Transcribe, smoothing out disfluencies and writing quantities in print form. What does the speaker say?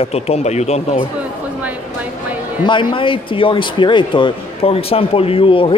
Tomba, you don't know. Who's my My mate, your inspirator. For example, you